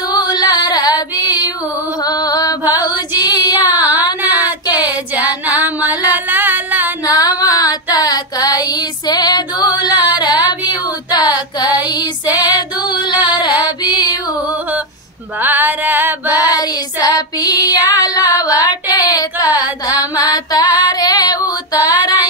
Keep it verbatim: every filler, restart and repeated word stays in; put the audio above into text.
दुलर बिऊ हो। भौजियान के जनम ललनवा त कैसे दुलर बिऊ त कैसे दुलर बिऊ हो। बारह बरिस पिया लवटे कदम तारे उतर।